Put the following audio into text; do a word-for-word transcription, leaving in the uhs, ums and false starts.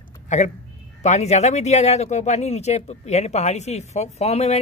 अगर पानी ज़्यादा भी दिया जाए तो कोई बात नहीं, नीचे यानी पहाड़ी सी फॉर्म में।